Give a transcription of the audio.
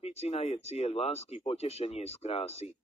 Piscina je cieľ lásky, potešenie z krásy.